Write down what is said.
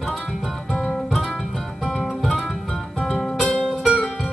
(no speech)